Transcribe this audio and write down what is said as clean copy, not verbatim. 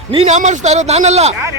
ನೀನ್ ಯಾಮಾರಿಸ್ತಾ ಇರೋದು, ನಾನಲ್ಲ.